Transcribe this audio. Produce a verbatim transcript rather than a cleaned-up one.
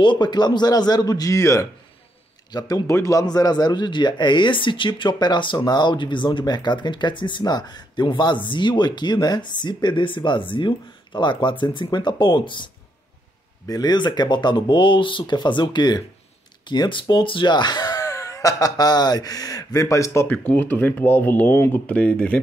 Louco aqui lá no zero a zero do dia. Já tem um doido lá no zero a zero do dia. É esse tipo de operacional, de visão de mercado que a gente quer te ensinar. Tem um vazio aqui, né? Se perder esse vazio, tá lá, quatrocentos e cinquenta pontos. Beleza? Quer botar no bolso? Quer fazer o quê? quinhentos pontos já. Vem para stop curto, vem para o alvo longo, trader. Vem.